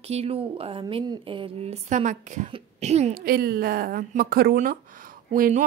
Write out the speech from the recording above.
كيلو من السمك المكرونة ونوع.